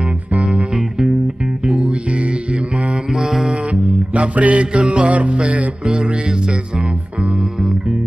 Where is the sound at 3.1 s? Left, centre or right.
Centre.